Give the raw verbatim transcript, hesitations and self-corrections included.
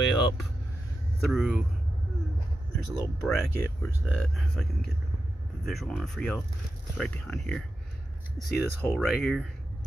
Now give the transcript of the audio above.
Way up through, there's a little bracket. Where's that? If I can get a visual on it for y'all. It's right behind here. You see this hole right here?